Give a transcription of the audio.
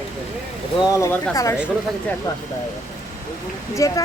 এগুলো all over কাজ করা। এগুলো থাকছে 180 টাকা। যেটা।